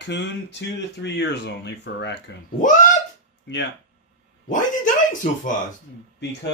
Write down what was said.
Coon, 2 to 3 years only for a raccoon. What? Yeah. Why are they dying so fast? Because.